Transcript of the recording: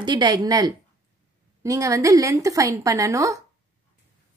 The diagonal. நீங்கள் வந்து length find பண்ணணும்.